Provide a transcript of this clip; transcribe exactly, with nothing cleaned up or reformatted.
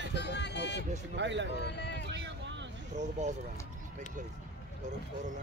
No traditional baseball right now. Throw the balls around. Make plays. Go to go to learn.